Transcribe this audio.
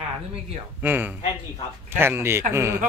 นี่ไม่เกี่ยว แท่นอีกครับ แผ่นอีก